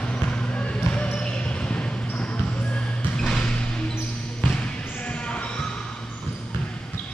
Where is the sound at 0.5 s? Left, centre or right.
Left.